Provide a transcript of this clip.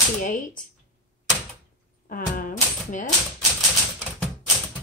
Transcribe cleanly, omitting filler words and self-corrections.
T8 Smith.